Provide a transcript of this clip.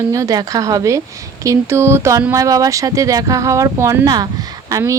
দেখা হবে। কিন্তু তন্ময় বাবার সাথে দেখা হওয়ার পর না আমি।